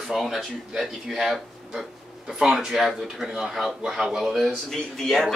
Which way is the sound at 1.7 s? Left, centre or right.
Centre.